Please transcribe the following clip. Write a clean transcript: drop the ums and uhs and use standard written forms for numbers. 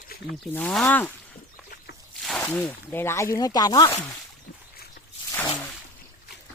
นี่พี่น้อง นี่ได้หลายอยู่เนาะจ้าเนาะ นี่